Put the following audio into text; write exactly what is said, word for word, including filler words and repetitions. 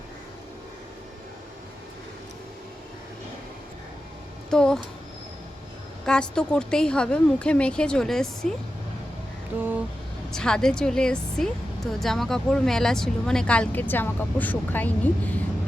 তো কাজ তো করতেই হবে, মুখে মেখে চলে এসেছি, তো ছাদে চলে এসেছি। তো জামা কাপড় মেলা ছিল, মানে কালকের জামা কাপড় শোকায়নি।